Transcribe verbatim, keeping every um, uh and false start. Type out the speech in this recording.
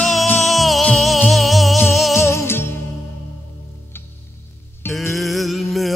Él me